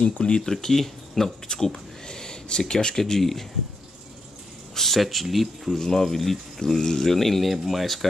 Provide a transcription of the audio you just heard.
5 litros aqui. Não, desculpa. Esse aqui acho que é de 7 litros, 9 litros, eu nem lembro mais, cara.